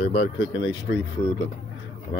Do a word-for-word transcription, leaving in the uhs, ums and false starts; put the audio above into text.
Everybody cooking their street food. And